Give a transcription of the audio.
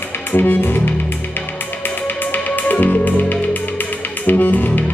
(no speech)